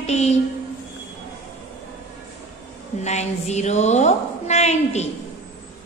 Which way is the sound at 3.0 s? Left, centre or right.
Left.